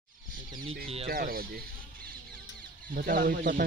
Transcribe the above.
तो नीचे 4 बजे। बताओ, वही पता।